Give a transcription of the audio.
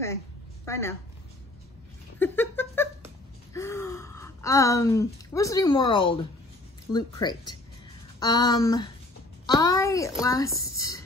Okay, bye now. Wizarding World Loot Crate. I last